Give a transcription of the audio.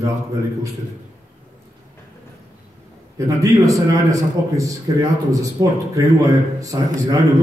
Velike uštede. Jedna divna saradnja sa Pokrajinskim sekretarijatom za sport krenula je sa izgradnjom.